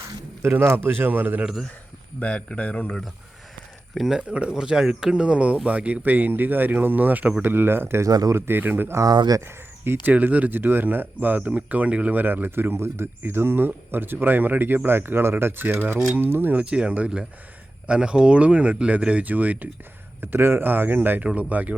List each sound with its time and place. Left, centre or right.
0.6 s speech: right
2.1 s speech: centre
3.9 s speech: centre
4.2 s speech: centre
7.4 s speech: right
8.0 s speech: right
8.3 s speech: right
9.0 s speech: right
9.4 s speech: right
10.1 s speech: right
16.6 s speech: centre
20.2 s speech: right